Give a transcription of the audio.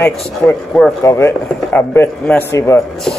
Makes quick work of it. A bit messy, but